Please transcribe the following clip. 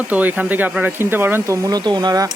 তো এখান থেকে আপনারা কিনতে পারবেন। তো মূলত ওনারা